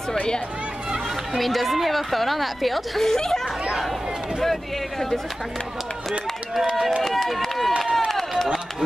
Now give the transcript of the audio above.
Story yet. I mean, doesn't he have a phone on that field? Yeah. Go, Diego. Disrespectful.